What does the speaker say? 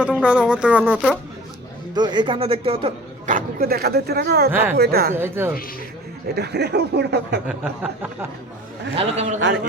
তোমরা অবশ্যই ভালো হতো। তো এখানে দেখতে পাচ্ছ কাকুকে দেখা যাচ্ছে না গো, কাকু এটা এটা পুরো। আর।